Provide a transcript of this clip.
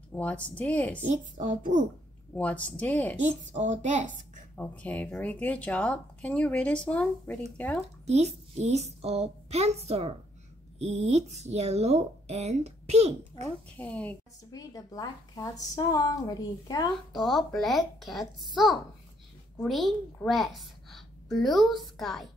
What's this? It's a book. What's this? It's a desk. Okay, very good job. Can you read this one? Ready, go. This is a pencil. It's yellow and pink. Okay, let's read the Black Cat song. Ready, go. The Black Cat song. Green grass, blue sky.